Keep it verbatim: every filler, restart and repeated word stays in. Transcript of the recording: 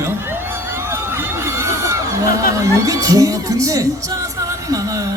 와, 여기 뒤에 와, 근데- 진짜 사람이 많아요.